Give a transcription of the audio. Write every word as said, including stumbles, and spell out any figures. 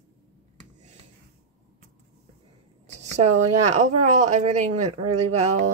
So yeah, overall everything went really well.